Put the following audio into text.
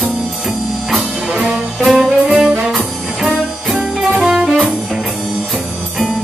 (no speech)